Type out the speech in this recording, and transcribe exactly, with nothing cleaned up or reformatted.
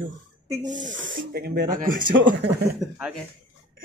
Ting, pengen berak gue, Cuk. Oke.